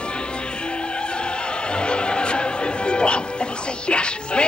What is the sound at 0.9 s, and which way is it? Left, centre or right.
Opera, left.